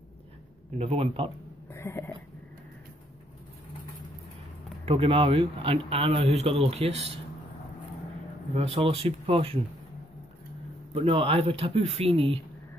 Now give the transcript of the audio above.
Another Wimpod. Togedemaru, and I know who's got the luckiest. Reverse Holo Super Potion. But no, either Tapu Fini.